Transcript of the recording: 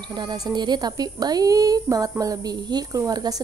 Saudara sendiri, tapi baik banget melebihi keluarga.